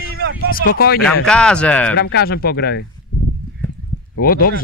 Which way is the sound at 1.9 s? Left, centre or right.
Left.